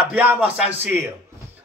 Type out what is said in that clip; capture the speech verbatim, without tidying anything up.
Abbiamo a San Siro.